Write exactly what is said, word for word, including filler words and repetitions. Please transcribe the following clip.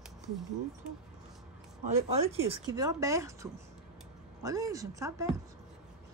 Produto. Olha, olha aqui, isso aqui veio aberto. Olha aí, gente, tá aberto.